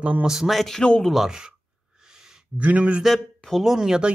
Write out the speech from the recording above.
Ayaklanmasına etkili oldular. Günümüzde Polonya'da.